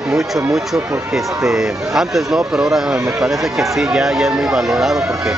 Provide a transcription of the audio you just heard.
Mucho, mucho, porque antes no, pero ahora me parece que sí, ya es muy valorado porque